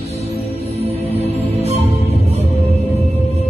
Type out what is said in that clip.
(no speech)